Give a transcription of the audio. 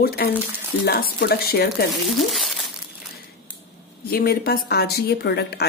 Fourth and last product share कर रही हूँ। ये मेरे पास आज ही ये प्रोडक्ट।